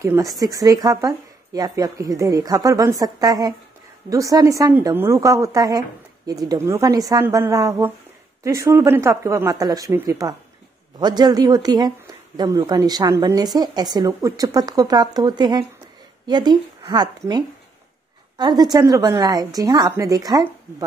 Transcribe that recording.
मस्तिष्क रेखा पर या फिर आपकी हृदय रेखा पर बन सकता है। दूसरा निशान डमरू का होता है। यदि डमरू का निशान बन रहा हो, त्रिशूल बने तो आपके पास माता लक्ष्मी कृपा बहुत जल्दी होती है। डमरू का निशान बनने से ऐसे लोग उच्च पद को प्राप्त होते हैं। यदि हाथ में अर्धचंद्र बन रहा है, जी हाँ आपने देखा है।